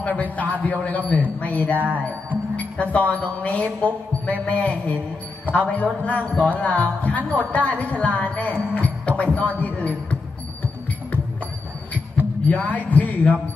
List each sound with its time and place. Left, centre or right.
0.0 s a man's voice: left
1.8 s music: right
2.0 s music: left
2.9 s a man's voice: left
12.4 s a man's voice: left